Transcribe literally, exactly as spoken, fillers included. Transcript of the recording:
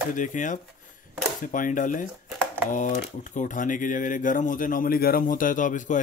से देखें आप, इसमें पानी डालें और उसको उठाने के लिए अगर ये गर्म होता है, नॉर्मली गर्म होता है तो आप इसको।